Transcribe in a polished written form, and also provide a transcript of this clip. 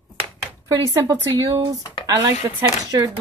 Pretty simple to use. I like the textured